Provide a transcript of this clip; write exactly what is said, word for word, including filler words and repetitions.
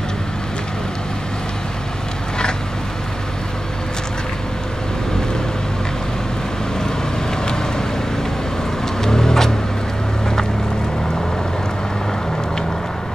(no speech)